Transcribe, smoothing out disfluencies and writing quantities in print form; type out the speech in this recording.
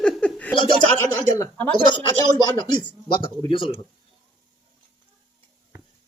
আচ্ছা, আর না, আর না, প্লিজ, বাদ দাও, ভিডিও চলে।